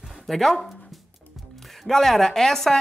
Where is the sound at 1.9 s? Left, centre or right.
Centre.